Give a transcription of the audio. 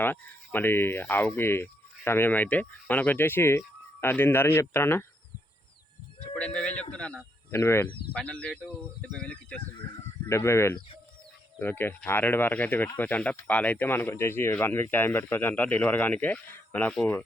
మళ్ళీ ఆవుకి సమయం అయితే మనకు వచ్చేసి దీని ధర చెప్తారా? ఇప్పుడు 80,000 చెప్తున్నా. 80,000. ఫైనల్ రేటు 70,000కి ఇచ్చేస్తాను చూడండి. 70,000. ఓకే, 6-7 వరకు అయితే పెట్టుకోవచ్చు అంట. పాలైతే మనకు వచ్చేసి 1 వీక్ టైం పెట్టుకోవచ్చు అంట డెలివరీ కానికే మనకు.